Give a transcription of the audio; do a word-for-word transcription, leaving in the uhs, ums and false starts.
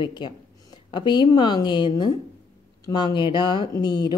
വയ്ക്കാം. അപ്പോൾ ഈ മാങ്ങയിൽ നിന്ന് മാങ്ങയുടെ ആ നീരും.